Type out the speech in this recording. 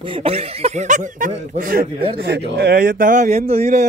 Fue con el Gilberto, maestro. Yo estaba viendo, mira.